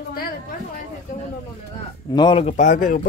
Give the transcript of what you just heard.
Ustedes, pues no es que uno no le da. No, lo que pasa es que yo